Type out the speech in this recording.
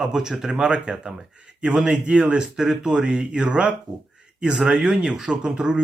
Або чотирма ракетами. І вони діяли з території Іраку, із районів, що контролюють.